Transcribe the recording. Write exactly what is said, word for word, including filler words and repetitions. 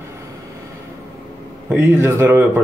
И для здоровья.